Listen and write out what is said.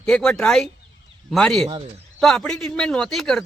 કે એકવાર ટ્રાય મારીએ. મારીએ. તો આપણી ટ્રીટમેન્ટ નહોતી કરતા.